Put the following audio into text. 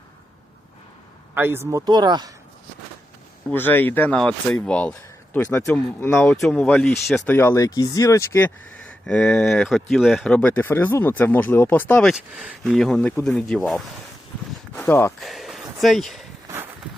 А із мотора вже йде на оцей вал. Тобто на оцьому валі ще стояли якісь зірочки. Хотіли робити фрезу, ну це можливо поставити, і його нікуди не дівав. Так, цей.